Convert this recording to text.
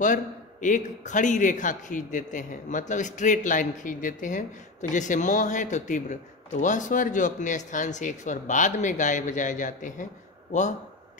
पर एक खड़ी रेखा खींच देते हैं, मतलब स्ट्रेट लाइन खींच देते हैं। तो जैसे म है तो तीव्र, तो वह स्वर जो अपने स्थान से एक स्वर बाद में गाए बजाए जाते हैं वह।